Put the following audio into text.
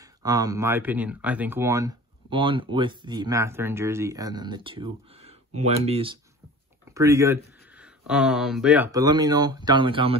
My opinion, I think one with the Mathurin jersey and then the two Wembys. Pretty good. But yeah, but let me know down in the comments.